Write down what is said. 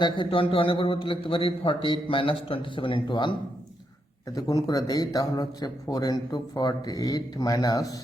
দেখো, 21-এর পরিবর্তে লিখতে পারি 48 minus 27 into 1। এতে গুণ করে দিই, তাহলে হচ্ছে 4 into 48 minus.